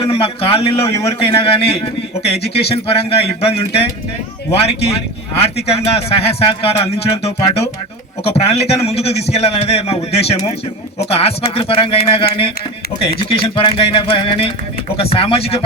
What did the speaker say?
మా కాలనీలో ఎవరికైనా కానీ ఒక ఎడ్యుకేషన్ పరంగా ఇబ్బంది ఉంటే వారికి ఆర్థికంగా సహాయ సహకారం అందించడంతో పాటు ఒక ప్రణాళికను ముందుకు తీసుకెళ్లాలనేదే మా ఉద్దేశము. ఒక ఆసుపత్రి పరంగా అయినా కానీ, ఒక ఎడ్యుకేషన్ పరంగా అయినా కానీ, ఒక సామాజిక.